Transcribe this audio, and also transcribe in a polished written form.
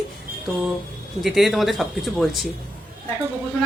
তো যেতে যেতে তোমাদের সব কিছু বলছি। দেখো গোপুসোনা।